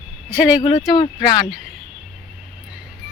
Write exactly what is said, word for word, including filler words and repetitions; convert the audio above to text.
আসলে এগুলো হচ্ছে আমার প্রাণ।